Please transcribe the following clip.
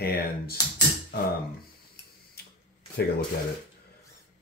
And take a look at it.